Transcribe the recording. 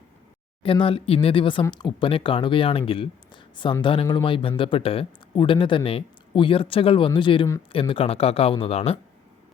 എന്നാൽ ഇന്നേ ദിവസം ഉപ്പനെ കാണുകയാണെങ്കിൽ സന്താനങ്ങളുമായി ബന്ധപ്പെട്ട് ഉടനെ തന്നെ ഉയർച്ചകൾ വന്നുചേരും എന്ന് കണക്കാക്കാവുന്നതാണ്.